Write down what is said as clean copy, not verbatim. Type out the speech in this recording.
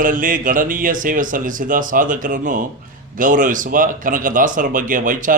ಗಣನೀಯ ಸೇವೆ ಸಲ್ಲಿಸಿದ ಸಾಧಕರನ್ನು ಗೌರವಿಸುವ, ಕನಕದಾಸರ ಬಗ್ಗೆ.